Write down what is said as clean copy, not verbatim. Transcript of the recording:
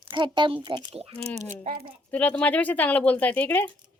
खत्म कर दिया. तुला तर माझ्यापेक्षा चांगलं बोलता येते इकडे.